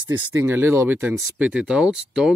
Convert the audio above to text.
This thing a little bit and spit it out. Don't